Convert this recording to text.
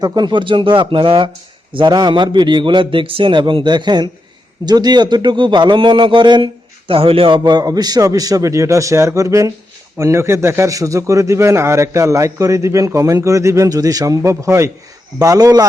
ততক্ষণ পর্যন্ত আপনারা যারা আমার ভিডিওগুলো দেখছেন এবং দেখেন, যদি এতটুকু ভালো মনে করেন তাহলে অবশ্য অবশ্য ভিডিওটা শেয়ার করবেন, অন্যকে দেখার সুযোগ করে দিবেন, আর একটা লাইক করে দিবেন, কমেন্ট করে দিবেন যদি সম্ভব হয়। ভালো।